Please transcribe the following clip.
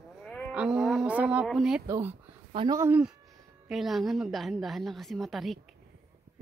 Ang sama po nito, paano kami kailangan magdahan-dahan lang kasi matarik.